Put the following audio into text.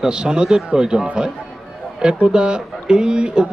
সনদের প্রয়োজন হয়। একদা এই।